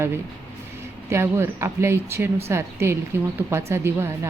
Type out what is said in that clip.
त्यावर आपल्या इच्छेनुसार तेल किंवा तुपाचा दिवा.